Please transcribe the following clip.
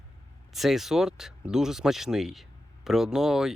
Цей сорт дуже смачний. При одної